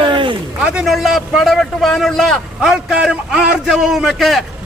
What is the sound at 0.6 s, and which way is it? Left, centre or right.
A man's voice, centre.